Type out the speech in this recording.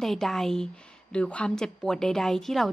ใด ๆ หรือความเจ็บปวดใด ๆ ที่เรา